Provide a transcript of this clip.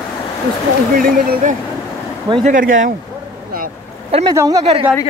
उस बिल्डिंग में चलते हैं, वहीं से करके आया हूँ। अरे मैं जाऊँगा घर, गाड़ी।